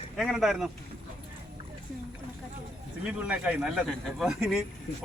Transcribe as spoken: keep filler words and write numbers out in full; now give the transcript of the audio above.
എങ്ങനെ ഉണ്ടായിരുന്നു? സ്വിമ്മിംഗ് പൂളിനേക്കായി നല്ലത്. അപ്പോൾ ഇനി.